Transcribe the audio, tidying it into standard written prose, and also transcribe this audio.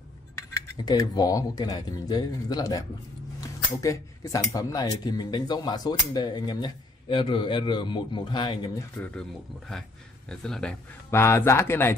Cái cây vỏ của cây này thì mình thấy rất là đẹp luôn. Ok, cái sản phẩm này thì mình đánh dấu mã số trên đây anh em nhé. RR112 anh em nhé, RR112. Đấy, rất là đẹp. Và giá cái này.